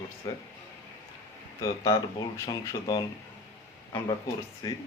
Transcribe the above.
করছে, তো তার ভুল সংশোধন আমরা করছি।